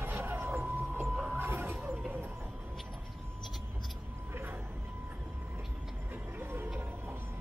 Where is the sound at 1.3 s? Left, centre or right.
Right.